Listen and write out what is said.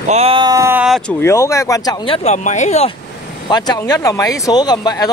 Có chủ yếu cái quan trọng nhất là máy thôi. Quan trọng nhất là máy số gầm bệ thôi.